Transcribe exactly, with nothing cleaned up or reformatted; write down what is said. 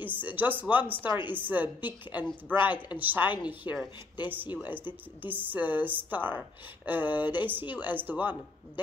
Is just one star is uh, big and bright and shiny here. They see you as this, this uh, star. Uh, they see you as the one.